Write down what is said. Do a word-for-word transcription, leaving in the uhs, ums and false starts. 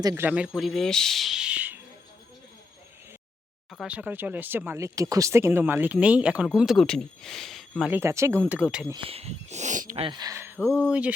আমাদের গ্রামের পরিবেশ। সকাল সকাল চলে এসছে মালিককে খুঁজতে, কিন্তু মালিক নেই, এখন ঘুম থেকে উঠেনি। মালিক আছে, ঘুম থেকে ওঠেনি। আর ওই যে।